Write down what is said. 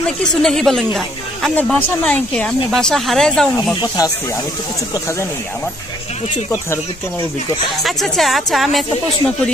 কিছু নেই বলেঙ্গা, আপনার ভাষা নাই কে? আপনার ভাষা হারায় যাও। আমার কথা আছে, আমি তো প্রচুর কথা জানি, আমার প্রচুর কথার প্রতি আমার অভিজ্ঞতা আছে। আচ্ছা আচ্ছা আচ্ছা, আমি একটা প্রশ্ন করি।